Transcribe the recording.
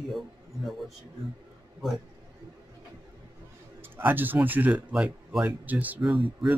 You know what you do, but I just want you to like just really, really.